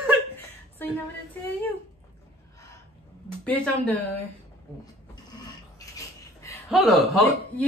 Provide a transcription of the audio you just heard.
So you know what I tell you? Bitch, I'm done. Hold up, hold up.